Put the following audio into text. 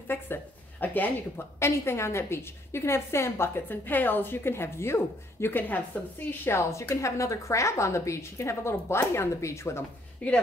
Fix it. Again, you can put anything on that beach. You can have sand buckets and pails. You can have some seashells. You can have another crab on the beach. You can have a little buddy on the beach with them. You can have